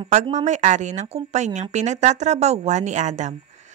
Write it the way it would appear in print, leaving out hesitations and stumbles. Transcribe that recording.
Pagmamay-ari ng kumpanyang pinagtatrabahuan ni Adam.